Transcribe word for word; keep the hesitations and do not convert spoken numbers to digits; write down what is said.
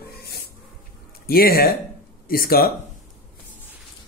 ये है इसका।